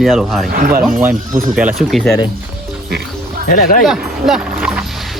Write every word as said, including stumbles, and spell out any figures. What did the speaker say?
ચાલો હારે ઉભા રહો, હું આઈને પૂછું પેલા શું કહેશે રે. હેલે ભાઈ. લા.